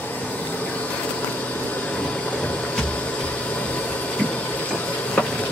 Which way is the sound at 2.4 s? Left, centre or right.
Left.